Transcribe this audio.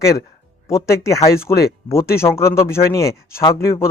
প্রত্যেকটি হাই স্কুলে ভর্তি সংক্রান্ত বিষয় নিয়ে স্মারকলিপি।